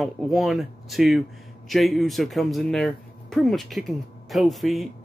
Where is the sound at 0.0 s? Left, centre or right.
Centre.